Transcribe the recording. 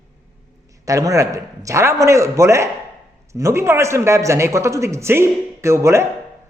তাহলে মনে রাখবেন, যারা মনে বলে নবী মুহাম্মদ ইসলাম গায়েব জানে, এই কথা যদি যেই কেউ বলে,